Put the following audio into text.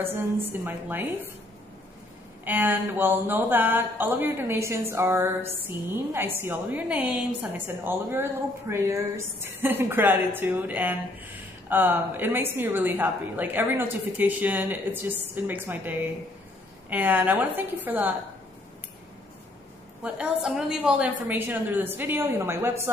Presence in my life. And well, know that all of your donations are seen. I see all of your names and I send all of your little prayers and gratitude, and it makes me really happy. Like every notification, it makes my day. And I want to thank you for that. What else? I'm going to leave all the information under this video, you know, my website.